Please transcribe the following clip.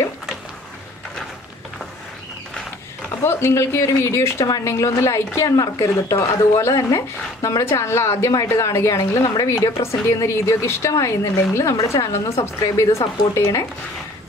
അപ്പോൾ നിങ്ങൾക്ക് ഈ ഒരു വീഡിയോ ഇഷ്ടമായിട്ടുണ്ടെങ്കിൽ ഒന്ന് ലൈക്ക് ചെയ്യാൻ മറക്കരുത് കേട്ടോ. അതുപോലെ തന്നെ നമ്മുടെ ചാനൽ ആദ്യമായിട്ട് കാണുകയാണെങ്കിൽ നമ്മുടെ വീഡിയോ പ്രസൻറ്റ് ചെയ്യുന്ന രീതിയൊക്കെ ഇഷ്ടമായിരുന്നുണ്ടെങ്കിൽ നമ്മുടെ ചാനലൊന്ന് സബ്സ്ക്രൈബ് ചെയ്ത് സപ്പോർട്ട് ചെയ്യണേ.